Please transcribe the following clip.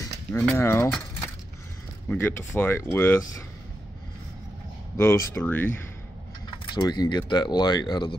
And now we get to fight with those three so we can get that light out of the